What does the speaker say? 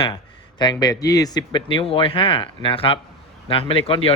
แทงเบส21 นิ้ววอย5นะครับนะแม่เหล็กก้อนเดียว